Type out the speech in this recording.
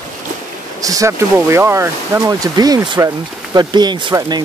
Susceptible we are, not only to being threatened, but being threatening.